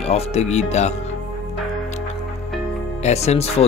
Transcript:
of the Gita. Essence for